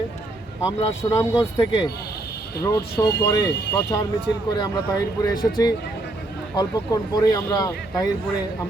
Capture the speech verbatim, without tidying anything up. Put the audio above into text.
আমরা সুনামগঞ্জ থেকে road show করে, প্রচার মিছিল করে আমরা তাহিরপুরে এসেছি। অল্পক্ষণ পরেই আমরা তাহিরপুরে।